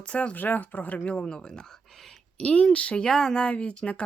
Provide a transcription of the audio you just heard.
Це вже прогреміло в новинах. Інше я навіть не кажу.